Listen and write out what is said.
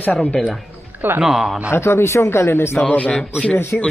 A rompela. Claro. No. A túa misión cal é nesta No, boda? Hoxe.